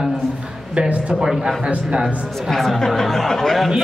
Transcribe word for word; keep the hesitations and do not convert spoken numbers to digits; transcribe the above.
Best Supporting Actress last uh,